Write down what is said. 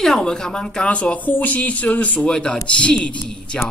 既然我们刚刚说呼吸就是所谓的气体交。